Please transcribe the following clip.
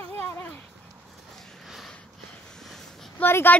हमारी गाड़ी।